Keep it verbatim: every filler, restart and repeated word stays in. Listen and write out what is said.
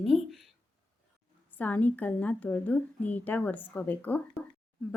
ಸಾಣಿ ಕಲ್ಲನ್ನ ತೊಳೆದು ನೀಟಾಗಿ ಒರೆಸ್ಕೋಬೇಕು.